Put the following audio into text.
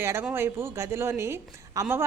ఎడమవైపు గదిలోని అమ్మవారి.